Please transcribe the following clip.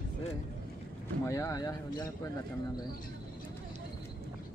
Sí. Como allá se puede andar caminando ahí.